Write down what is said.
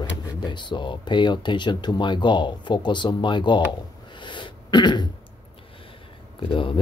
해도 된다 했어. Pay attention to my goal. Focus on my goal. 그 다음에.